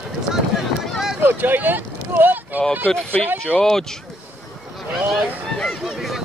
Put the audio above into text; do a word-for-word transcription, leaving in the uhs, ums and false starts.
Go on, Jaden. Go on. Oh, good feet, George.